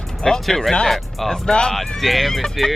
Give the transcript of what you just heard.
There's two right there. Oh, God damn it, dude.